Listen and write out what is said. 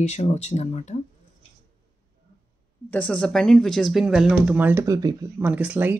వేరియేషన్లో వచ్చిందనమాట. This is a pendant which is been well known to multiple people. మనకి slight.